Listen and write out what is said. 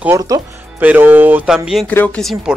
Corto, pero también creo que es importante.